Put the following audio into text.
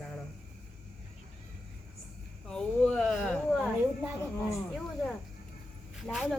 એવું જ લાગે. એવું છે. લાવ.